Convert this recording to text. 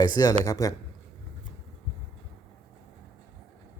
เสื้อเลยครับเพื่อน